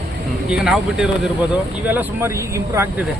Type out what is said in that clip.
ಈಗ ನಾವು ಬಿಟ್ಟಿರೋದಿರ್ಬೋದು, ಇವೆಲ್ಲ ಸುಮಾರು ಈಗ ಇಂಪ್ರೂವ್ ಆಗ್ತಿದೆ.